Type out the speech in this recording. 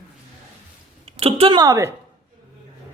Tuttun mu abi?